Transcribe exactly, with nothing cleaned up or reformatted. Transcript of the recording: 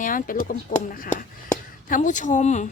นี้มันเป็นลูกกลมๆนะคะ ท่านผู้ชม